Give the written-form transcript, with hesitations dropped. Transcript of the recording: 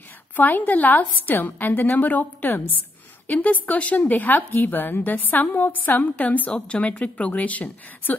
Find the last term and the number of terms. In this question, they have given the sum of some terms of geometric progression. So